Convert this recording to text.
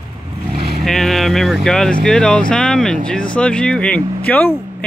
And remember, God is good all the time, and Jesus loves you, and go.